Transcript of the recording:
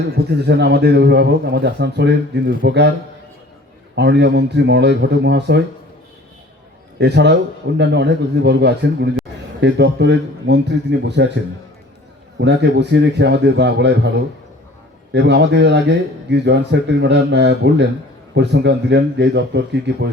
উপস্থিত আছেন আমাদের অভিভাবক, আমাদের আসানসোলের যিনি রূপকার মাননীয় মন্ত্রী মলয় ঘটক মহাশয়। এছাড়াও অন্যান্য অনেক অতিথিবর্গ আছেন। গুণীজন। এই দপ্তরের মন্ত্রী তিনি বসে আছেন, ওনাকে বসিয়ে রেখে আমাদের বলাই ভালো। এবং আমাদের এর আগে যে joint secretary madam বললেন, পরিসংখ্যান দিলেন যে এই দপ্তর কী কী।